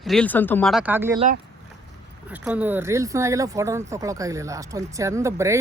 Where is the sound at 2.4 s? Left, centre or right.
Centre.